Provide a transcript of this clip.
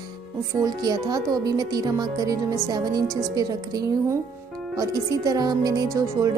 Fold किया था। तो अभी मैं तीरा मार्क कर रही हूँ जो मैं 7 इंचेस पे रख रही हूँ। और इसी तरह मैंने जो शोल्डर